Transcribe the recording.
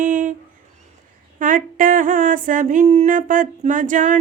అట్టహాస భిన్న పద్మజాండ.